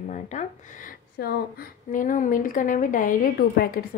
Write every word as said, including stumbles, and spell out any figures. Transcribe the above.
అనమాట. సో నేను మిల్క్ అనేవి daily two packets.